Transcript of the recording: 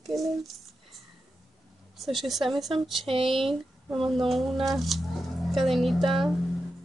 Goodness. So she sent me some chain. Me mandó una cadenita.